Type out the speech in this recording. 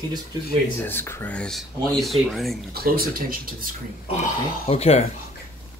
Okay, just wait a second. Jesus Christ. I want you to pay close attention to the screen. Okay? Okay. Fuck.